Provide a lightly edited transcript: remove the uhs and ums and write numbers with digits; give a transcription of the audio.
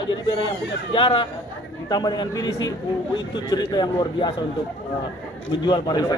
Jenebora yang punya sejarah, ditambah dengan Pinisi, itu cerita yang luar biasa untuk menjual pariwisata.